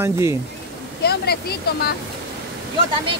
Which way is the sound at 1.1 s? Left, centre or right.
Left.